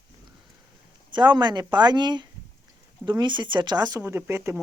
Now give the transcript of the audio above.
Ця у мене пані до місяця часу буде пити.